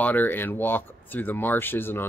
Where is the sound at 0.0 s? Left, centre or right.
Centre.